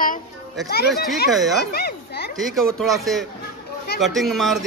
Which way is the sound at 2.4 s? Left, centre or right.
Centre.